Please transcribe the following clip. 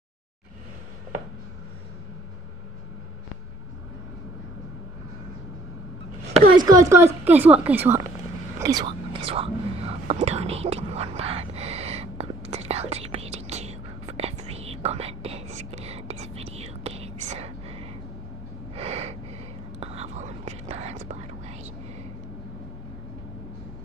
Guys, guys, guys, guess what, guess what, guess what, guess what? I'm donating £1 to LGBTQ for every comment this video gets. I have £100, by the way.